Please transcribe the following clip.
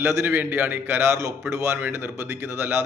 നല്ലതിനു വേണ്ടിയാണ് ഈ കരാറിൽ ഒപ്പിടുവാൻ വേണ്ടി നിർബന്ധിക്കുന്നത്. അല്ലാതെ.